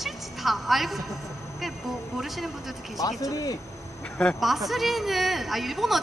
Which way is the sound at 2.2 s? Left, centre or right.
Centre.